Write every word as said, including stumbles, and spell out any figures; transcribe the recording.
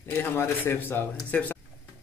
ये हमारे शेफ साहब हैं। शेफ साहब।